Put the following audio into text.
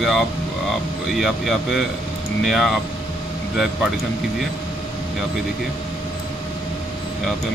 आप यहाँ पे नया आप ड्राइव पार्टीशन कीजिए। यहाँ पे देखिए, यहाँ पे।